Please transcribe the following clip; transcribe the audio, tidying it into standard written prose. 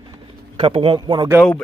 A couple won't want to go, but